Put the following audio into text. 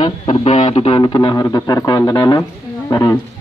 మరి దేవాది దేవునికి నా హృదయపూర్వక వందనాలు. మరి.